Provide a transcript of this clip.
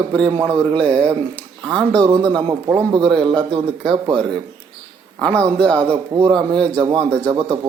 பிரியமானவர்களே, ஆண்டவர் வந்து நம்ம புலம்புகிற எல்லாத்தையும் வந்து கேட்பாரு. ஆனால் வந்து அதை பூராமே ஜபம், அந்த ஜபத்தை.